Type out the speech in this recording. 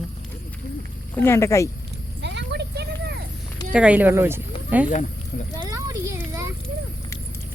കുഞ്ഞാ, എന്റെ കൈ, എന്റെ കയ്യിൽ വെള്ളം ഒഴിച്ച്. വെള്ളം കുടിക്കരുത്.